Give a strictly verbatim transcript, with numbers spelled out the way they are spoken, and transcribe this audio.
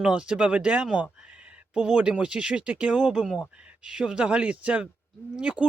Себе ведемо, поводимося і щось таке робимо, що взагалі це нікуди.